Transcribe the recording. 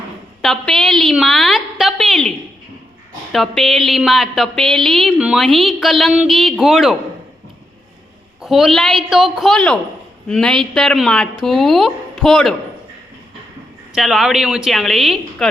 તપેલીમાં તપેલી, તપેલીમાં તપેલી, મહી કલંગી ઘોડો, ખોલાય તો ખોલો, નહીતર માથું ફોડો. ચાલો, આવડી ઊંચી આંગળી કરો.